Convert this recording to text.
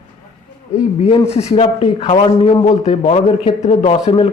এই বিএনসি সিরাপটি খাওয়ার নিয়ম বলতে বড়দের ক্ষেত্রে 10 ml।